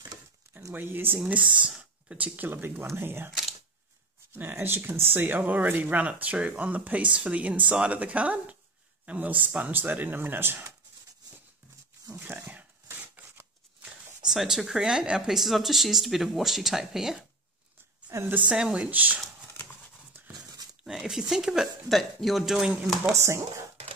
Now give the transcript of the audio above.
And we're using this particular big one here. Now, as you can see, I've already run it through on the piece for the inside of the card, and we'll sponge that in a minute. Okay. So to create our pieces, I've just used a bit of washi tape here, and the sandwich. Now, if you think of it that you're doing embossing,